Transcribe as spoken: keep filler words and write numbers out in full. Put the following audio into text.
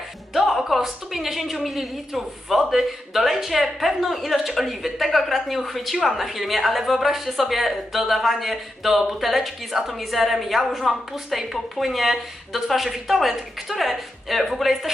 Do około stu pięćdziesięciu mililitrów wody dolejcie pewną ilość oliwy. Tego akurat nie uchwyciłam na filmie, ale wyobraźcie sobie dodawanie do buteleczki z atomizerem. Ja użyłam pustej po płynie do twarzy Fitomed, które, e, w ogóle jest też